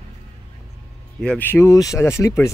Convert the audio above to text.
You have shoes, slippers.